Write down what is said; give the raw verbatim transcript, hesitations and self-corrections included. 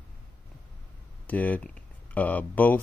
Did uh, both.